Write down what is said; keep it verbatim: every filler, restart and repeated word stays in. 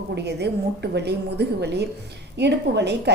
கூடியது. மூட்டு வலி, முதுகு வலி, இடுப்பு வலி, கை.